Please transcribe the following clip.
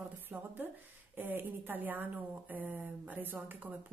The Flood, in italiano reso anche come.